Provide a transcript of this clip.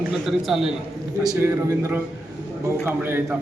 म्हटलं तरी चालेल असे रवींद्र भाऊ कांबळे आहेत.